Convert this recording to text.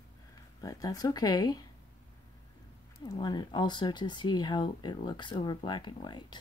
But that's okay. I wanted also to see how it looks over black and white.